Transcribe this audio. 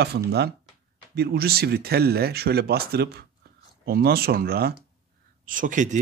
Tarafından bir ucu sivri telle şöyle bastırıp ondan sonra soketi.